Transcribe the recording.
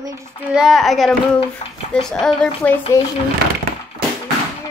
Let me just do that. I gotta move this other PlayStation.